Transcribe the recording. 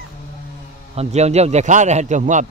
हम ज्यों ज्यों देखा रहे तो हुआ।